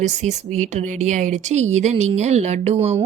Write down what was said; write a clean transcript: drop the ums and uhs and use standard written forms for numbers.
அரிசி sweet ready ஆகிடுச்சு. இதை நீங்கள் லட்டுவாகவும்